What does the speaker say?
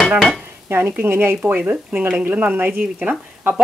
കൊണ്ടാണ് ഞാനിപ്പോൾ ഇങ്ങനെയായി പോയത്. നിങ്ങളെങ്കിലും നന്നായി ജീവിക്കണം. അപ്പോൾ.